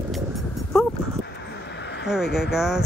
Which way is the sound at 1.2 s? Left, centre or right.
Left.